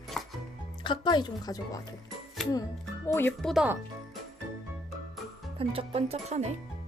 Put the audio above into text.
가까이 좀 가지고 와줘. 응. 오, 예쁘다. 반짝반짝하네.